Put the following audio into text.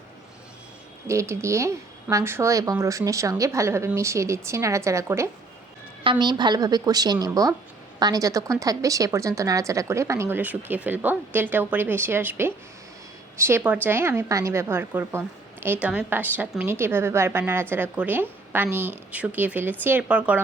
দিয়ে এটি দিয়ে মাংস এবং রসুনের সঙ্গে ভালোভাবে মিশিয়ে দিচ্ছি নাড়াচাড়া করে। আমি ভালোভাবে কষিয়ে নেব। পানি যতক্ষণ থাকবে সে পর্যন্ত নাড়াচাড়া করে পানিগুলো শুকিয়ে ফেলবো। তেলটা উপরে ভেসে আসবে, সে পর্যায়ে আমি পানি ব্যবহার করব। এই তো আমি 5-7 মিনিট এভাবে বারবার নাড়াচাড়া করে পানি শুকিয়ে ফেলেছি। এরপর গরম